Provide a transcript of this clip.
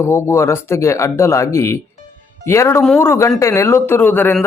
ಹೋಗುವ ರಸ್ತೆಗೆ ಅಡ್ಡಲಾಗಿ 2-3 ಗಂಟೆ ನಿಲ್ಲುತ್ತಿರುವುದರಿಂದ.